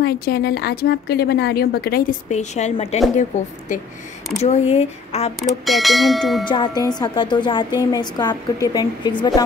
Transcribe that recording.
My channel. आज मैं आपके लिए बना रही हूँ बकरीद स्पेशल मटन के कोफ्ते, जो ये आप लोग कहते हैं टूट जाते हैं, सख्त हो जाते हैं। मैं इसको आपको tip and tricks बताऊँ।